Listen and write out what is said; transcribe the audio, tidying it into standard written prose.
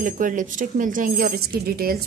Liquid lipstick मिल जाएंगी और इसकी डिटेल्स।